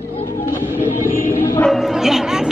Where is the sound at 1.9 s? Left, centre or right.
Centre.